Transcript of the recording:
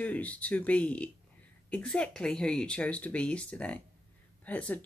Choose to be exactly who you chose to be yesterday. But it's a